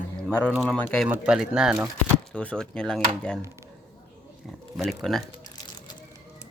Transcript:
Marunong naman kayo magpalit na, no? Susuot nyo lang yan dyan. Balik ko na.